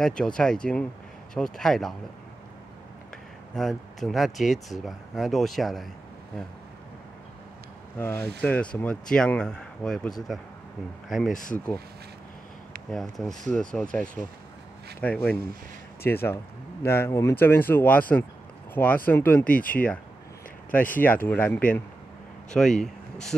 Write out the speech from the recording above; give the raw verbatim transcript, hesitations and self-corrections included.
那韭菜已经说太老了，那等它结籽吧，然后落下来，嗯，啊，这个什么姜啊，我也不知道，嗯，还没试过，呀，等试的时候再说，再为你介绍。那我们这边是华盛华盛顿地区啊，在西雅图南边，所以是。